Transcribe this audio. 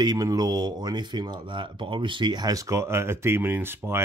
Demon lore or anything like that, but obviously it has got a demon-inspired.